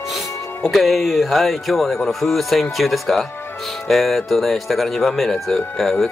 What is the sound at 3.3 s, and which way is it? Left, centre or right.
Music, left.